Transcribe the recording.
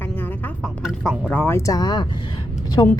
การงานนะคะ 2,200 จ้า ชม